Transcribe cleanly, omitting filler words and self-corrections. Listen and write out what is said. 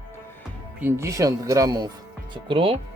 50 gramów cukru.